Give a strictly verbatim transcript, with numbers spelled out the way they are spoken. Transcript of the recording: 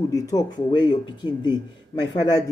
Dey talk for where your pikin dey. My father.